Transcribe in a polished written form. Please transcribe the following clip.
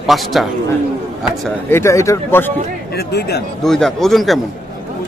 পাঁচটা। আচ্ছা, এটার বয়স কি? এটা দুই দাঁত। দুই দাঁত। ওজন কেমন?